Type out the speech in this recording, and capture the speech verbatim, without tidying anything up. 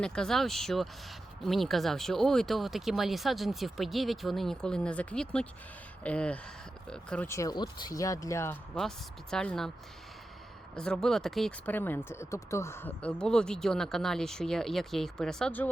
Не казав, що мені казав, що ой, то такі малі саджанці в П дев'ять, вони ніколи не заквітнуть. Е, Коротше, от я для вас спеціально зробила такий експеримент. Тобто було відео на каналі, що я, як я їх пересаджувала.